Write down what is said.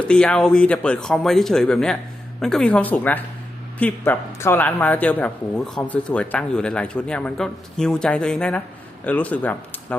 ตี ROV แต่เปิดคอมไว้เฉยๆแบบเนี้ยมันก็มีความสุขนะ พี่แบบเข้าร้านมาแล้วเจอแบบโหคอมสวยๆตั้งอยู่หลายๆชุดเนี่ยมันก็ฮิวใจตัวเองได้นะเออรู้สึกแบบเรา